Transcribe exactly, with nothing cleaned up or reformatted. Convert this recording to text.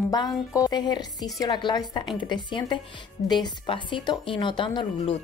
Banco. Este ejercicio, la clave está en que te sientes despacito y notando el glúteo.